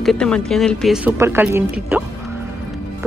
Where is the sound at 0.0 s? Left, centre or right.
Centre.